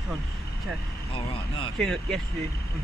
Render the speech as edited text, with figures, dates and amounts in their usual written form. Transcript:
On test. All right, no. Seen it yesterday.